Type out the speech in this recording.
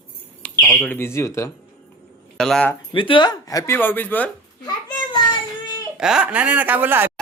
भाऊ थोडे बिझी होतं. चला मी तू हॅपी भाऊबीज बोल. हा, नाही नाही नाही, काय बोलला?